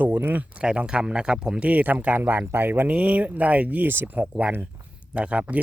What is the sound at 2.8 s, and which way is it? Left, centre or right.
Speech, right.